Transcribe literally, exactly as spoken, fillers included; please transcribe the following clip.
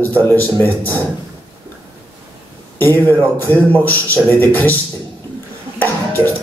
Meðvitundarleysi mitt yfirráð kviðmágs sem heitir Kristinn. Ekkert.